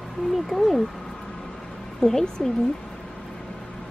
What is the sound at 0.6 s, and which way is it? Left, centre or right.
Speech, centre.